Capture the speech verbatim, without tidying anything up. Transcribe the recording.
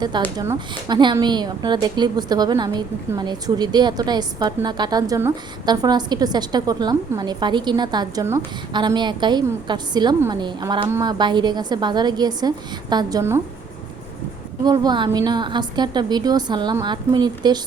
তার জন্য মানে আমি আপনারা দেখলেই বুঝতে পারবেন আমি মানে ছুরি দিয়ে এতটা এক্সপার্ট না কাটার জন্য। তারপর আজকে একটু চেষ্টা করলাম মানে পারি কি না তার জন্য। আর আমি একাই কাটছিলাম, মানে আমার আম্মা বাইরে গেছে, বাজারে গিয়েছে, তার জন্য। বলবো আমি না আজকে একটা ভিডিও ছাড়লাম আট মিনিট তেইশ।